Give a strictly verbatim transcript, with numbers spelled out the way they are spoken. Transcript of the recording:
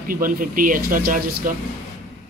One fifty extra charge इसका।